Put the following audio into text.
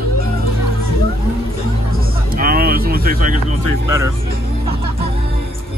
I don't know, this one tastes like it's gonna taste better.